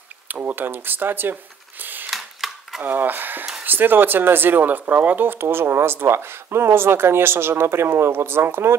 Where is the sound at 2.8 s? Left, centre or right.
Right.